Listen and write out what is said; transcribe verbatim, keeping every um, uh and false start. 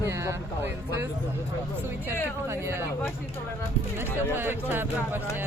Nie, oj, to jest w sumie ciężkie pytanie. Myślę, że chciałabym właśnie.